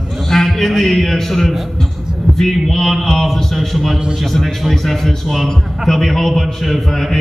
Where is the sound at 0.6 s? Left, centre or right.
Centre.